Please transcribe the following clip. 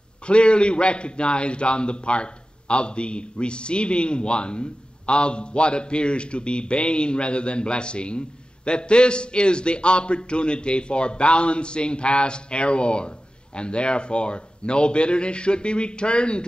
Clearly recognized on the part of the receiving one of what appears to be bane rather than blessing, that this is the opportunity for balancing past error, and therefore no bitterness should be returned.